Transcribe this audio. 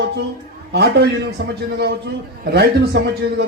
కావచ్చు, auto union సంబంధించింది కావచ్చు, రైతులకు సంబంధించింది.